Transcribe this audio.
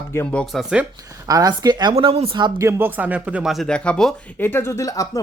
Game box আছে। আর আজকে এমন এমন sub game box আমি আপনাদের মাঝে দেখাবো, এটা যদি আপনার